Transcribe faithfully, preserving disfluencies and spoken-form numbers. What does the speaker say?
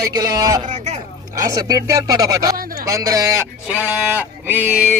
Kilo असं bit द्या पटापटा. पंधरा, सोळा, वीस.